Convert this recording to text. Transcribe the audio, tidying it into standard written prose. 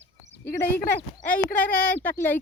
इकडे इकडे, ए इकडे रे टकल्या.